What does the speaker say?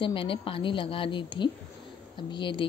मैंने पानी लगा दी थी। अब ये।